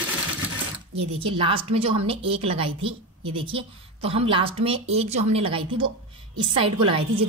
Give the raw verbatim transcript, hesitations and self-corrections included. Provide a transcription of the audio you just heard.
ये देखिए लास्ट में जो हमने एक लगाई थी, ये देखिए, तो हम लास्ट में एक जो हमने लगाई थी वो इस साइड को लगाई थी।